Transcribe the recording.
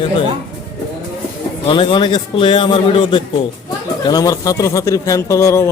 ঠিক আছে? অনেক অনেক স্কুলে আমার ভিডিও দেখবো, কেন আমার ছাত্রছাত্রী ফ্যান ফলোয়ার।